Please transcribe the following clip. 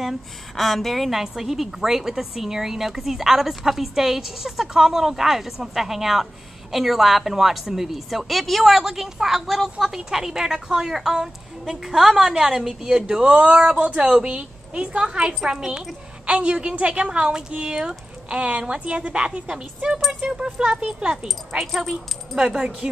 Him very nicely. He'd be great with the senior, you know, because he's out of his puppy stage. He's just a calm little guy who just wants to hang out in your lap and watch some movies. So if you are looking for a little fluffy teddy bear to call your own, then come on down and meet the adorable Toby. He's gonna hide from me, and you can take him home with you. And once he has a bath, he's gonna be super, super fluffy, fluffy. Right, Toby? Bye-bye, cute.